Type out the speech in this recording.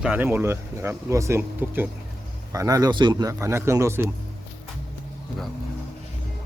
การให้หมดเลยนะครับรั่วซึมทุกจุด ฝาหน้ารั่วซึมนะฝาหน้าเครื่องรั่วซึม นะครับ